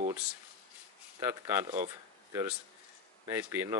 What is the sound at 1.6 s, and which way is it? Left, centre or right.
Speech, right.